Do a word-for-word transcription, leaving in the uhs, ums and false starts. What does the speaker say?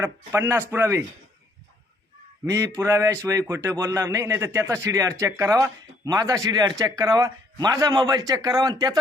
पन्नास पुरावे. मी पुराव्याशिवाय खोटं बोलणार नाही. नाही तर त्याचा C D R check करावा, माझा C D R check करावा, माझा मोबाईल चेक करावा आणि त्याचा.